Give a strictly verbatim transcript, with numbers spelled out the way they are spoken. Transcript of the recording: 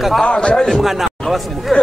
Ah, chai. Mwana ngavasimuke.